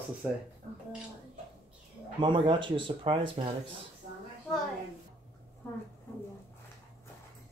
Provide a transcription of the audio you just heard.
Say. Mama got you a surprise, Maddox. What?